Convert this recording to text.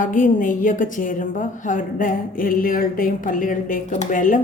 റാഗി നെയ്യൊക്കെ ചേരുമ്പോൾ അവരുടെ എല്ലുകളുടെയും പല്ലുകളുടെയൊക്കെ ബലം.